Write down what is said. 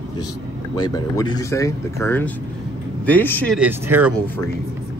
Just way better. What did you say? The Kerns? This shit is terrible for you.